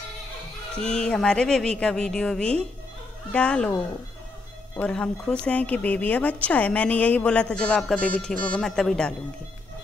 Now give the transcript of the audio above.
कि हमारे बेबी का वीडियो भी डालो, और हम खुश हैं कि बेबी अब अच्छा है। मैंने यही बोला था जब आपका बेबी ठीक होगा मैं तभी डालूंगी।